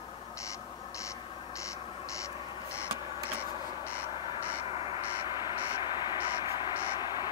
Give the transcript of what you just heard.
(no speech)